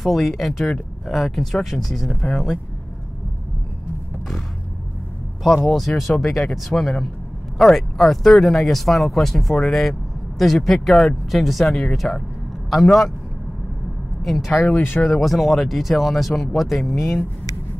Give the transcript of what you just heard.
Fully entered construction season, apparently. Potholes here so big I could swim in them. All right, our third and I guess final question for today. Does your pickguard change the sound of your guitar? I'm not entirely sure. There wasn't a lot of detail on this one, what they mean.